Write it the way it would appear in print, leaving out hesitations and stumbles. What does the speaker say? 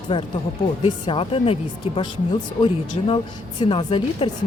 4 по 10 на віскі Bushmills Original. Ціна за літр.